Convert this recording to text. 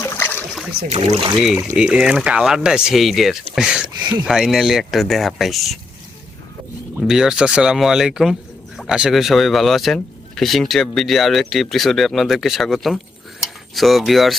ওরে, কালারটা সেইডের। ফাইনালি একটা দেখা পাইছি। ভিউয়ার্স, আসসালামু আলাইকুম, আশা করি সবাই ভালো আছেন। Fishing trap video আরও একটি এপিসোডে আপনাদেরকে স্বাগতম। So viewers,